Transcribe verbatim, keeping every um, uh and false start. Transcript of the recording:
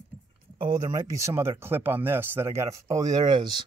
Oh, there might be some other clip on this that I gotta, oh, there is.